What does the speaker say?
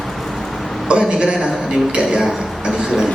เอ้ยอันนี้ก็ได้นะ อันนี้มันแกะยากอะอันนี้คืออะไร